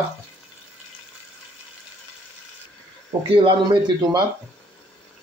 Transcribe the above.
Ok, la nou mete tomat.